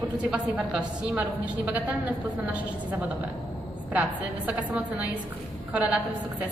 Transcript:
Poczucie własnej wartości ma również niebagatelny wpływ na nasze życie zawodowe. W pracy wysoka samoocena jest korelatem sukcesu.